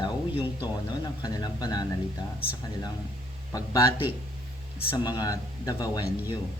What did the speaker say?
Yung tono ng kanilang pananalita sa kanilang pagbati sa mga Davaoenyo.